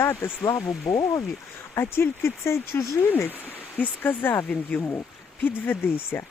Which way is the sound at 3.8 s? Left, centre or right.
Left.